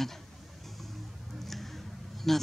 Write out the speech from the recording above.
Another.